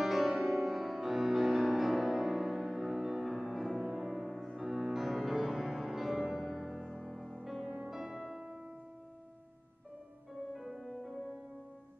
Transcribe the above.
(no speech)